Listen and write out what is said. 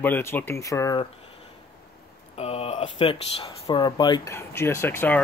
But it's looking for a fix for a bike GSXR